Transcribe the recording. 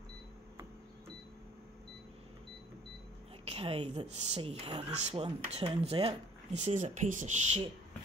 Okay, let's see how this one turns out. This is a piece of shit.